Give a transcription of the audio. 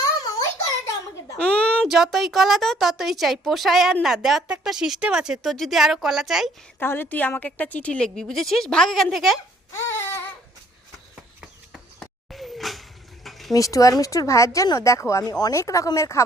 ওই কলাটা আমাকে দাও। যতই কলা দাও ততই চাই, পোষায় আর না। দেওয়ার তো একটা সিস্টেম আছে। তোর যদি আরো কলা চাই তাহলে তুই আমাকে একটা চিঠি লিখবি, বুঝেছিস? ভাগ এখান থেকে। মিষ্টু আর মিষ্টুর ভাইয়ের জন্য দেখো আমি অনেক রকমের খাবার।